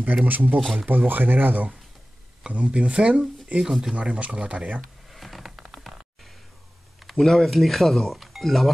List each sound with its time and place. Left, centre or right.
0.0 s speech: right
0.6 s speech: centre
0.8 s speech: right
2.4 s speech: right
3.5 s speech: centre
3.9 s speech: right
5.1 s a sound: centre
7.1 s speech: centre